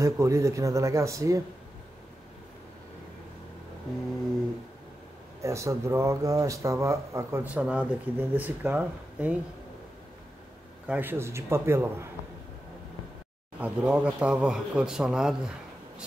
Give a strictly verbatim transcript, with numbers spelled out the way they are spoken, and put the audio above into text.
Recolhido aqui na delegacia. E essa droga estava acondicionada aqui dentro desse carro em caixas de papelão. A droga estava acondicionada.